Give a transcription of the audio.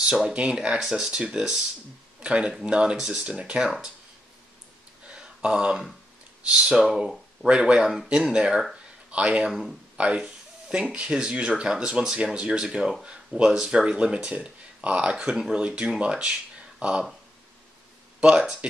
So I gained access to this kind of non-existent account. So right away I'm in there. I think his user account, this once again was years ago, was very limited. I couldn't really do much. But